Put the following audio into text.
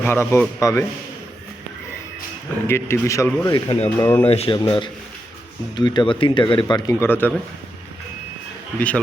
ভাড়া পাবে। গেটটি বিশাল বড়, এখানে আপনার অনায়াসে আপনার দুইটা বা তিনটা গাড়ি পার্কিং করা যাবে। বিশাল।